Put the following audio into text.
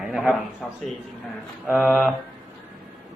นะครับ 24 สิงหา